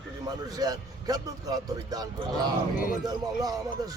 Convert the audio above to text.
কোটি মানুষের খেদমত করার তৌফিক দান করে। আমাদের মাওলা আমাদের।